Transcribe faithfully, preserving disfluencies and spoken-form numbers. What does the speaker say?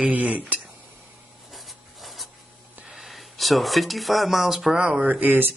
eighty-eight. So fifty-five miles per hour is